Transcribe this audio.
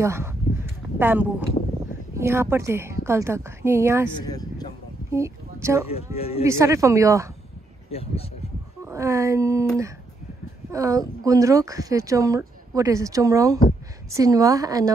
Bamboo यहाँ पर थे कल तक। नहीं, यहाँ we started from here. Yeah, we started. And Gundruk, फिर what is it, Chomrong, Sinwa, and now.